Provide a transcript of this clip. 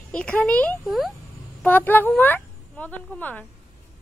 এখানে? পাতলা কুমার, মদন কুমার।